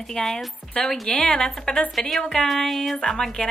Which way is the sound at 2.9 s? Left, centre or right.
Centre.